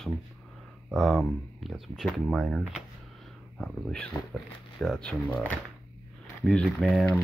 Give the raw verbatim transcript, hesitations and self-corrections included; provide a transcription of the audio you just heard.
Um, got some chicken miners. Obviously, got some uh, Music Man. I'm